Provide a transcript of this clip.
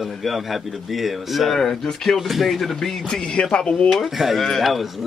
Feeling good. I'm happy to be here. What's up? Just killed the stage at the BET Hip Hop Awards. Yeah, that was